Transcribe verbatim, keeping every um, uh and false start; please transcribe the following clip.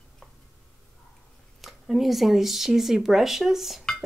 I'm using these cheesy brushes.